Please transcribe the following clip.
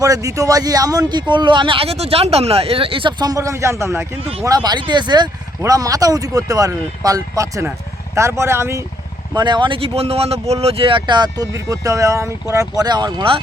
পরে দ্বিতীয়বাজি এমন কি করলো, আমি আগে তো জানতাম না, এসব সম্পর্কে আমি জানতাম না, কিন্তু ঘোড়া বাড়িতে এসে ঘোড়া মাথা উঁচু করতে পারছে না। তারপরে আমি মানে অনেকই বন্ধুবান্ধব বললো যে একটা তদবির করতে হবে, আমি করার পরে আমার ঘোড়া।